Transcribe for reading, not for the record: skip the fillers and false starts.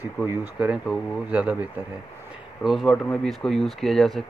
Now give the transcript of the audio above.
को यूज़ करें तो वो ज़्यादा बेहतर है। रोज़ वाटर में भी इसको यूज़ किया जा सकता।